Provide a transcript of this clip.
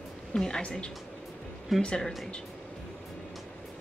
You mean Ice Age? You said Earth Age.